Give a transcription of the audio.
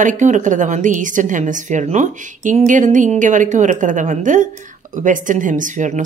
வரைக்கும் இருக்கிறத வந்து ஈஸ்டர்ன் ஹெமிஸ்பியர்னும், இங்கேருந்து இங்கே வரைக்கும் இருக்கிறத வந்து வெஸ்டர்ன் ஹெமிஸ்பியர்னும்.